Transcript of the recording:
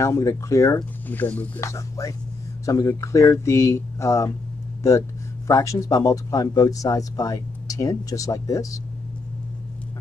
Now I'm going to clear, I'm going to move this out of the way. So I'm going to clear the fractions by multiplying both sides by 10, just like this.